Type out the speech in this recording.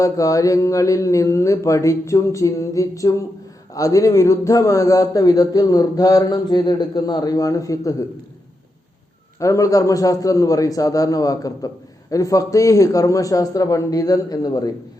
കാര്യങ്ങളിൽ നിന്ന് പഠിച്ചും ചിന്തിച്ചും അതിന് വിരുദ്ധമാകാത്ത വിധത്തിൽ നിർദ്ധാരണം ചെയ്തെടുക്കുന്ന അറിവാണ് ഫിഖ്ഹ്. അത് നമ്മൾ കർമ്മശാസ്ത്രം എന്ന് പറയും സാധാരണ വാക്കർത്ഥം. അതിന് ഫഖീഹ്, കർമ്മശാസ്ത്ര പണ്ഡിതൻ എന്ന് പറയും.